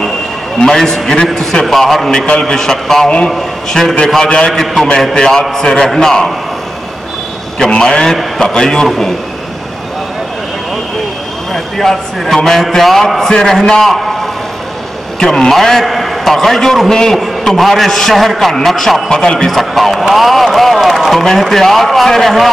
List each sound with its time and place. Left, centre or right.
0.6 s a man's voice: centre
4.2 s a man's voice: centre
7.5 s a man's voice: centre
11.5 s a man's voice: centre
15.1 s a man's voice: centre
17.2 s a man's voice: centre
19.5 s a man's voice: centre